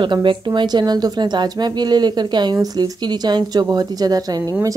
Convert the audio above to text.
Welcome back to my channel. तो friends, आज मैं आपके लिए लेकर के आई हूँ स्लीव्स की डिजाइन जो बहुत ही ज़्यादा ट्रेंडिंग में।